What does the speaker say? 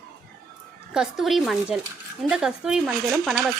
கஸ்தூரி மஞ்சள். இந்த கஸ்தூரி மஞ்சளும் பனவச.